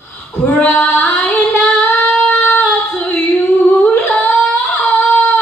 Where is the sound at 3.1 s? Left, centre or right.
Centre.